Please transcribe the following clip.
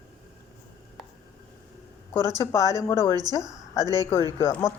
കുറച്ച് പാലും കൂടെ ഒഴിച്ച് അതിലേക്ക് ഒഴിക്കുക.